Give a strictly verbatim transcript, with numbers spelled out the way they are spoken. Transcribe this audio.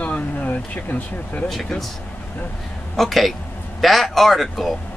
On uh, chickens here today. Chickens? Yeah. Okay, that article.